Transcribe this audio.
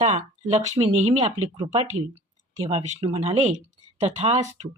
लक्ष्मी नेहमी आपली कृपा ठेवी. तेव्हा विष्णू म्हणाले, तथास्तु.